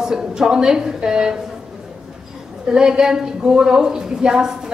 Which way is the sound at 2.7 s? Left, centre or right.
Centre.